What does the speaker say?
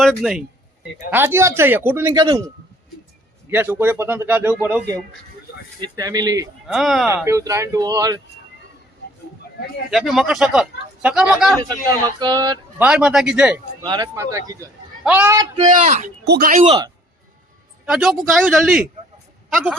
જ નહીં. સાચી વાત છે યાર, ખોટું નહીં કહેતો હું. ગેસ ઉપર પતંગ ચગાવવા જવું પડે, એવું કેવું? With family. હા. Happy Uttarayan to all. Happy Makar Sakar, Sakar Makar. Shankar Makar. Bharat માતા કી જય. ભારત માતા કી જય. આ કોક આવ્યું, આ જો કોક આવ્યું, જલ્દી આ કોક.